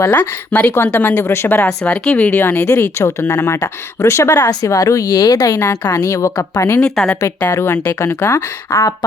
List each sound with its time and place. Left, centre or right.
0.1 s speech: left
1.5 s speech: centre
2.8 s a woman's voice: left
5.5 s speech: left
5.9 s a woman's voice: left
6.7 s a woman's voice: centre
7.6 s speech: left